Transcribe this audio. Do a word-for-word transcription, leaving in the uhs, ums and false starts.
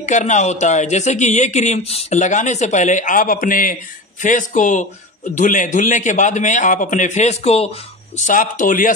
करना होता है। जैसे कि ये क्रीम लगाने से पहले आप अपने फेस को धुलें, धुलने के बाद में आप अपने फेस को साफ तौलिया।